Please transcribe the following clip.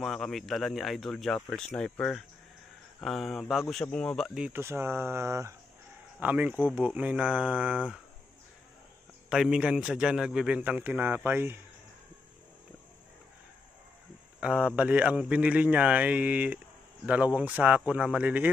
Mga kamate, dala ni Idol Japer Sniper. Bago siya bumaba dito sa aming kubo, may na timingan siya dyan nagbebentang tinapay. Bali ang binili niya ay dalawang sako na maliliit.